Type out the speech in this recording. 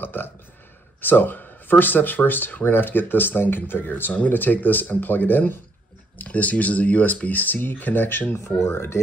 About that. So first steps first, we're gonna have to get this thing configured. So I'm gonna take this and plug it in. This uses a USB-C connection for a